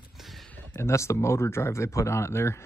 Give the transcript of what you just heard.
And that's the motor drive they put on it there.